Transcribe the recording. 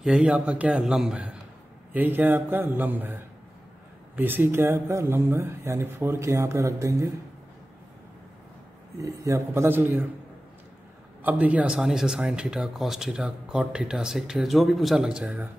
यही आपका क्या है, लंब है, यही क्या है आपका लंब है। BC क्या है आपका लंब है, यानी 4 के यहाँ पे रख देंगे, ये आपको पता चल गया। अब देखिए आसानी से sine theta, cos theta, cot theta, sec theta जो भी पूछा लग जाएगा।